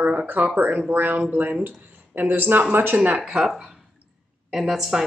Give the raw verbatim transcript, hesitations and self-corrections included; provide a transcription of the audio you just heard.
A copper and brown blend, and there's not much in that cup, and that's fine.